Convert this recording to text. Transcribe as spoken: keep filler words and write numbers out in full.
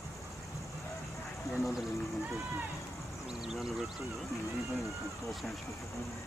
రెండు వందల ఎనిమిది మంది. దాంట్లో పెడుతుందా? దీంట్లోనే పెడతాం.